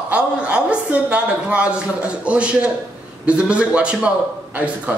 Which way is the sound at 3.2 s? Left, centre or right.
Centre.